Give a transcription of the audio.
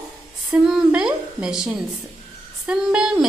Simple machines. Simple.